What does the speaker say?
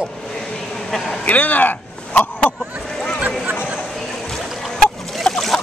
Get in there! Oh.